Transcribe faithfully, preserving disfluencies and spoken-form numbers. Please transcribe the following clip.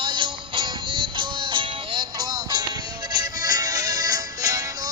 Hay un pueblito en Ecuador.